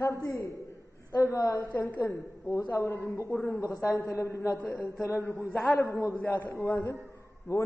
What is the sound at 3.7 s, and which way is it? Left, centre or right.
Speech, left.